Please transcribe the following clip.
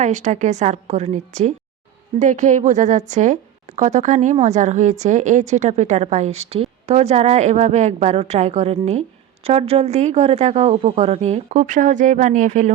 পায়েসটাকে serve করে নিচ্ছি। দেখেই বোঝা যাচ্ছে কতখানি মজার হয়েছে এই চিটা পিঠার পায়েসটি। তো যারা এভাবে একবারও ট্রাই করেননি, চটজলদি ঘরে থাকা উপকরণে খুব সহজেই বানিয়ে ফেলুন।